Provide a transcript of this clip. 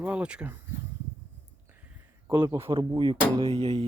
Валочка. Коли пофарбую, коли я її.